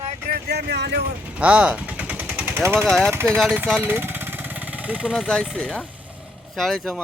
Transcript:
Address द्या, मी आल्यावर. हा, हे बघा, ॲपे गाडी चालली, तिकडूनच जायचंय. हा, शाळेच्या.